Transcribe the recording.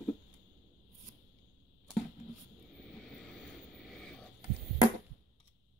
(no speech)